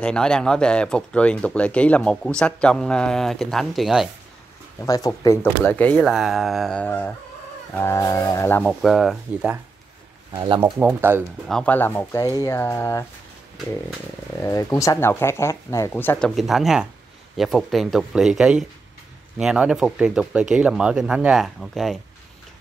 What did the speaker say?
Thầy đang nói về Phục Truyền Tục Lệ Ký là một cuốn sách trong Kinh Thánh Truyền ơi. Không phải Phục Truyền Tục Lệ Ký là một gì ta? Là một ngôn từ, không phải là một cái cuốn sách nào khác khác. Này là cuốn sách trong Kinh Thánh ha. Và Phục Truyền Tục Lệ Ký, nghe nói đến Phục Truyền Tục Lệ Ký là mở Kinh Thánh ra. Ok.